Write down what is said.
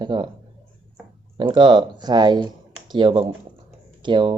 แล้วก็ มันก็คลายเกลียว